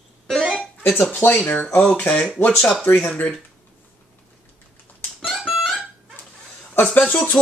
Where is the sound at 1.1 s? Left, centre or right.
Left.